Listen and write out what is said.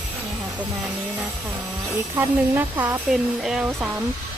นี่ค่ะประมาณนี้นะคะ อีกคันหนึ่งนะคะเป็น L 3